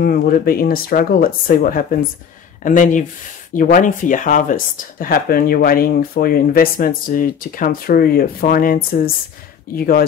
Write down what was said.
Would it be inner struggle? Let's see what happens. And then you're waiting for your harvest to happen. You're waiting for your investments to come through, your finances. You guys